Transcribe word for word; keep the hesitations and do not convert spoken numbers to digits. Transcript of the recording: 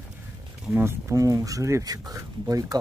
У нас, по-моему, жеребчик Байкал.